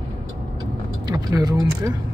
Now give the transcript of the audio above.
अपने रूम पे।